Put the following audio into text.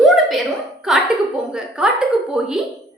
3 பேரும் காட்டுக்கு போங்க. காட்டுக்கு போய்